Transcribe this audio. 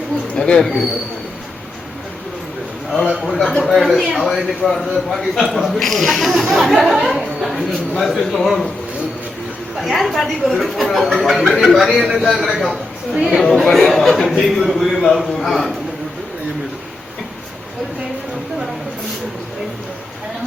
நிறைய இருக்கு. அவளை கொடுத்தா போட்டா அவ இன்னைக்கு அடுத்தது பாட்டி. யாரு பாட்டி? திருப்பூர் பனியன் எல்லாம் கிடைக்கும். ஒரு கையில.